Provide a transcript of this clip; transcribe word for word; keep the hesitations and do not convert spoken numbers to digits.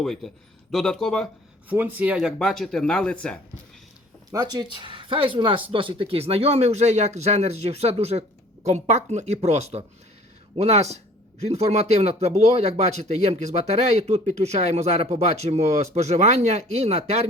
Додаткова функція, як бачите, на лице. Значить, Фейс у нас досить такий знайомий вже, як Genergy, все дуже компактно і просто. У нас інформативне табло, як бачите, ємкість батареї. Тут підключаємо, зараз побачимо споживання і на термін.